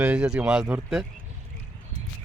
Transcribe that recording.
এসেছি আজকে মাছ ধরতে।